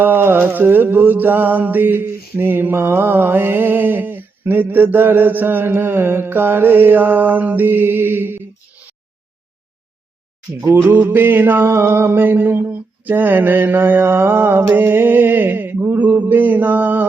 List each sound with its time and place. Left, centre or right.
0.0 s mantra: right
10.8 s mantra: right